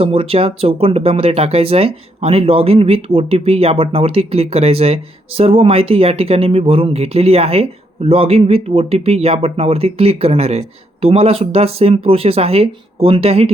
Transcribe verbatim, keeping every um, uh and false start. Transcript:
समोरच्या चौकोन डब्यामध्ये टाकायचं आहे आणि log in with O T P या बटनावरती क्लिक करायचं आहे. सर्व माहिती या ठिकाणी मी भरून घेतलेली आहे. Log in with O T P या बटनावरती क्लिक करणार आहे. तुम्हालासुद्धा सेम प्रोसेस आहे. कोणत्याही.